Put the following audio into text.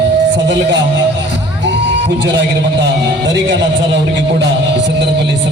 Sadalga ಪೂಜ್ಯರಾಗಿರುವಂತಹ ದರಿಕನಾಥ್ sir ಅವರಿಗೆ ಕೂಡ ಈ ಸಂದರ್ಭದಲ್ಲಿ.